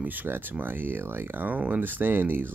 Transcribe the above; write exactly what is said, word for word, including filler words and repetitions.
Me scratching my head. Like, I don't understand these.